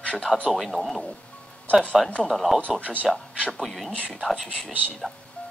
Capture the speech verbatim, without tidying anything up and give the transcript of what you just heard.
是他作为农奴，在繁重的劳作之下是不允许他去学习的。